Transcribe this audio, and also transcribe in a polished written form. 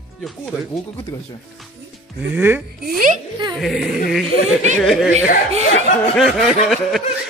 いや、広大合格って感じじゃん。え？